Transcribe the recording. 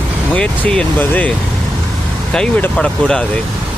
முயற்சி என்பது கைவிடப்படக்கூடாது.